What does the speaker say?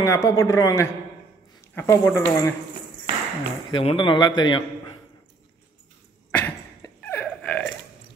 அப்பா போட்டுருவாங்க, அப்பா போட்டுருவாங்க. இது மட்டும் நல்லா தெரியும்.